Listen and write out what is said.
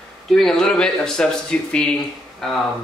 Doing a little bit of substitute feeding.